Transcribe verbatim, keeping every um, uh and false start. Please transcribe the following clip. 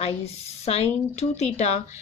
I sine two theta.